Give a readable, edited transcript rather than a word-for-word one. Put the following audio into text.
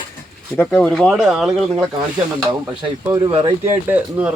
ഇതൊക്കെ ഒരുപാട് ആളുകൾ നിങ്ങളെ കാണിച്ചു തന്നിട്ടുണ്ടാവും. പക്ഷേ ഇപ്പോൾ ഒരു വെറൈറ്റി ആയിട്ട് എന്ന്.